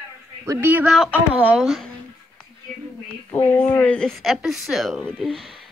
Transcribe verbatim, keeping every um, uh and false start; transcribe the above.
would be about all for this episode.